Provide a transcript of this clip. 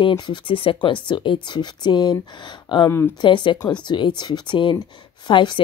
15 seconds to 8:15, 10 seconds to 8:15, 5